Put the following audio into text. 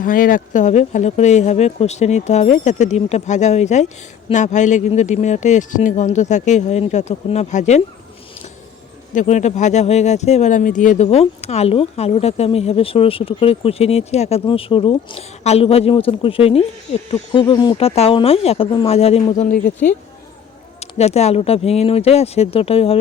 হাঁড়িয়ে রাখতে হবে, ভালো করে এইভাবে কষে নিতে হবে যাতে ডিমটা ভাজা হয়ে যায়। না ভাজলে কিন্তু ডিমের একটা এক্সট্রা গন্ধ থাকে, হয় যতক্ষণ না ভাজেন। দেখুন এটা ভাজা হয়ে গেছে। এবার আমি দিয়ে দেবো আলু। আলুটাকে আমি এভাবে সরু সরু করে কুচিয়ে নিয়েছি, একদম সরু আলু ভাজির মতন কুচোইনি, একটু খুব মোটা তাও নয়, একদম মাঝারি মতন রেখেছি যাতে আলুটা ভেঙে নিয়ে যায় আর সেদ্ধটাই হবে।